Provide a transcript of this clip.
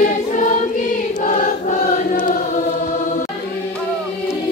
কি কখনো?